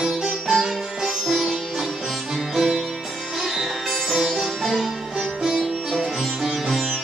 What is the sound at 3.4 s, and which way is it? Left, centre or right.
Sitar, centre.